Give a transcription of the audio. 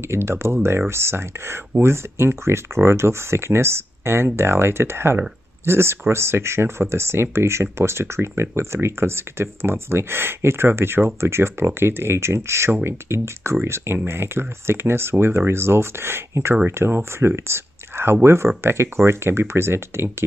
A double layer sign with increased choroidal thickness and dilated haler. This is cross-section for the same patient post-treatment with 3 consecutive monthly intravitreal VEGF blockade agent showing a decrease in macular thickness with resolved intraretinal fluids. However, pachychoroid can be presented in